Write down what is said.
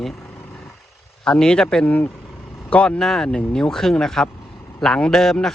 คันนี้จะเป็น ก้อนหน้า 1 นิ้วครึ่งนะครับ หลังเดิมนะ